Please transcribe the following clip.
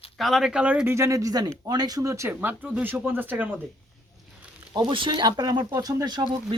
কালারে কালারে, ডিজাইনে ডিজাইনে অনেক সুন্দর হচ্ছে, মাত্র 250 টাকার মধ্যে। অবশ্যই আপনারা আমার পছন্দের সব হোক।